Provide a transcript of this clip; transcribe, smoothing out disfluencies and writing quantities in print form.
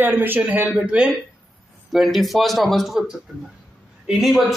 Admission held between 21st August to 5 September. इन्हीं बच्चों।